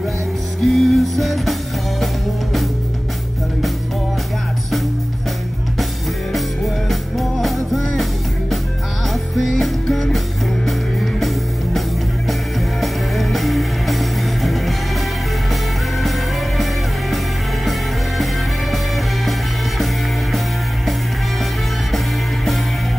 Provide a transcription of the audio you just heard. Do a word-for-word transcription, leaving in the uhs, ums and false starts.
Excuses, call her up, tell her you forgot something. It's worth more than you. I think, and don't be a fool. Tell her you.